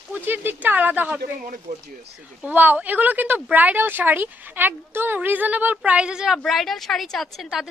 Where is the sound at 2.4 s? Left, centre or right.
Right.